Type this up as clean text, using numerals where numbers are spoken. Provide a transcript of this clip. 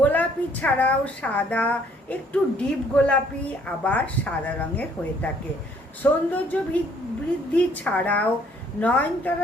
গোলাপি ছাড়াও সাদা, একটু ডিপ গোলাপি, আবার সাদা রঙের হয়ে থাকে। সৌন্দর্য বৃদ্ধি ছাড়াও নয়নতারা।